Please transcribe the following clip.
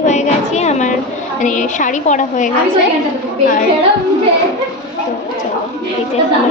হয়ে গেছি, আমার মানে শাড়ি পরা হয়ে গেছে। আর তো চলো, এই যে আমার।